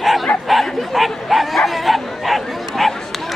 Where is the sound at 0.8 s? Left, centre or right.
Centre.